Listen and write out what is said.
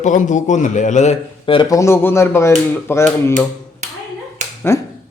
പെരപ്പുറം തൂക്കുമെന്നല്ലേ, അല്ലാതെ പെരപ്പുറം തൂക്കുമെന്നാരും പറയാറില്ലല്ലോ. ഏ?